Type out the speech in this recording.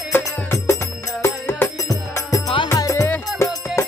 হায় হায় রে।